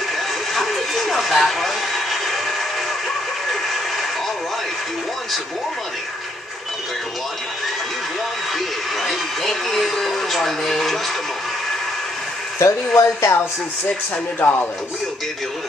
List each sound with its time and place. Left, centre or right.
0.6 s a sound: centre
8.5 s speech: centre
12.5 s speech: left
13.8 s speech: left